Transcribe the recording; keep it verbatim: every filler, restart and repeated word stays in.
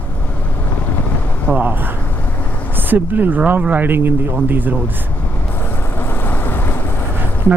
Wow, simply love riding in the on these roads.